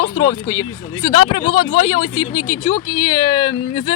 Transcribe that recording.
Островської. Сюди прибуло двоє осіб, Нікітюк і.